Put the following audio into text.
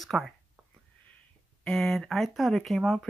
Card. And I thought it came out